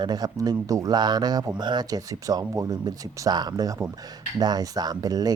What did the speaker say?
นะครับ1ตุลานะครับผม5 7 12บวก1เป็น13นะครับผมได้3เป็นเลข